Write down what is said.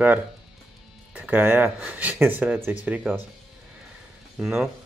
Karu. Tā kā jā, šis rēcīgs prikals. Nu.